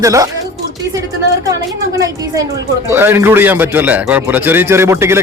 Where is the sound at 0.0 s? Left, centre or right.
Centre.